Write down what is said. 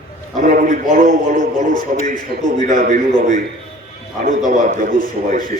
আমরা বলি বলো বলো বলো সবে শতবীরা বেণুরবে, ভারত আবার জগৎ সবাই শেষ।